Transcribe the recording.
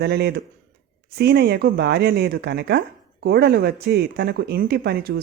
వదలలేదు. సీనయ్యకు భార్య లేదు కనుక కోడలు వచ్చి తనకు ఇంటి పని.